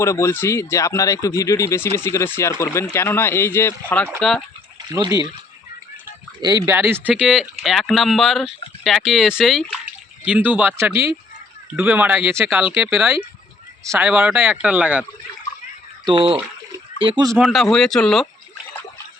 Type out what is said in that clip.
করে বলছি যে আপনারা একটু ভিডিওটি বেশি বেশি করে শেয়ার করবেন, কেননা এই যে ফারাক্কা নদীর এই ব্যারিজ থেকে 1 নাম্বার ট্যাকে এসেই কিন্তু বাচ্চাটি ডুবে মারা গেছে কালকে প্রায় 12:30 1টার লাগাদ। তো 21 ঘন্টা হয়ে চললো।